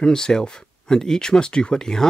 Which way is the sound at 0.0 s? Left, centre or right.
Centre.